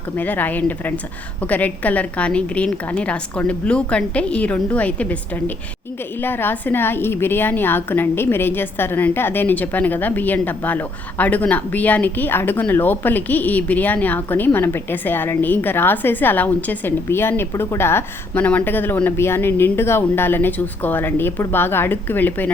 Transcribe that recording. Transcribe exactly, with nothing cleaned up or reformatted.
మీద రాయండి ఫ్రెండ్స్. ఒక రెడ్ కలర్ కానీ గ్రీన్ కానీ రాసుకోండి. బ్లూ కంటే ఈ రెండు అయితే బెస్ట్ అండి. ఇంకా ఇలా రాసిన ఈ బిర్యానీ ఆకునండి మీరు ఏం చేస్తారనంటే, అదే నేను చెప్పాను కదా, బియ్యం డబ్బాలో అడుగున బియ్యానికి అడుగున లోపలికి ఈ బిర్యానీ ఆకుని మనం పెట్టేసేయాలండి. ఇంకా రాసేసి అలా ఉంచేసేయండి. బియ్యాన్ని ఎప్పుడు కూడా మన వంటగదిలో ఉన్న బియ్యాన్ని నిండుగా ఉండాలనే చూసుకోవాలండి. ఎప్పుడు బాగా అడుగుకి వెళ్ళిపోయిన.